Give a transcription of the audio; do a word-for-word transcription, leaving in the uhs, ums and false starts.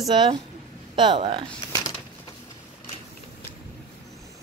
Isabella.